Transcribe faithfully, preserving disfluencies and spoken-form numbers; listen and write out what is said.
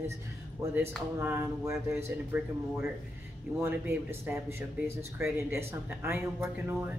Whether it's online, whether it's in a brick and mortar, you want to be able to establish your business credit, and that's something I am working on.